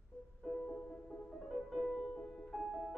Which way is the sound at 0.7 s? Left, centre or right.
Left.